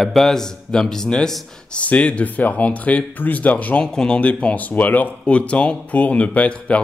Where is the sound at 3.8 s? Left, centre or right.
Centre.